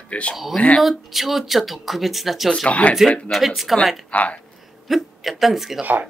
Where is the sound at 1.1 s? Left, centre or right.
Centre.